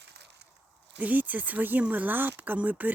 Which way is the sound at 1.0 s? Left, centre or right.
Right.